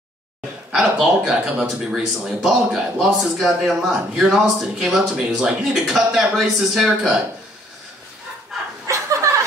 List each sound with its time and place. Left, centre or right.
0.7 s speech: centre
8.8 s chuckle: right